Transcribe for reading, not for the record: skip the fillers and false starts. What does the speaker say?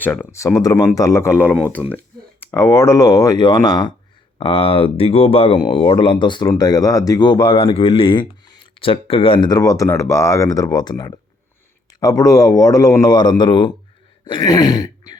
సముద్రం అంతా అల్లకల్లోలమవుతుంది. ఆ ఓడలో యోన దిగువ భాగం, ఓడలు అంతస్తులు ఉంటాయి కదా, ఆ దిగువ భాగానికి వెళ్ళి చక్కగా నిద్రపోతున్నాడు, బాగా నిద్రపోతున్నాడు. అప్పుడు ఆ ఓడలో ఉన్న వారందరూ